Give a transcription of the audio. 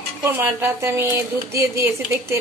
কোরমাটাতে আমি দুধ দিয়ে দিয়েছি, দেখতে।